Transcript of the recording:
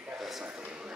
That's not the way we're